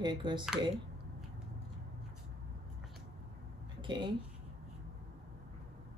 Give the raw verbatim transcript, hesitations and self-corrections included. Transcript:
Hair goes here. Okay.